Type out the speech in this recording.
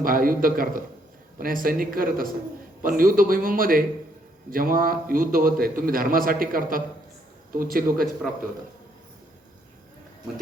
युद्ध करतात, पण हे सैनिक करत असतात. पण युद्धभूमीमध्ये जेव्हा युद्ध होत आहे, तुम्ही धर्मासाठी करतात, तर उच्च लोकांची प्राप्ती होतात. मग.